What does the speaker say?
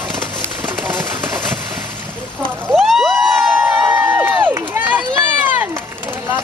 Woo!